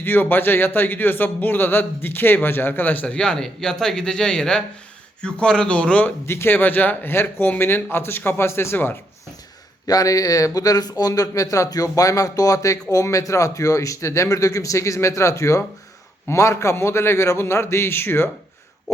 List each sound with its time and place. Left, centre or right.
0.0 s a man's voice: left
3.1 s speech: centre
6.2 s a man's voice: left
7.1 s a man's voice: left
9.8 s a man's voice: left